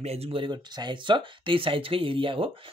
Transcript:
हामीले एज्युम गरेको साइज छ, त्यही साइजकै एरिया हो।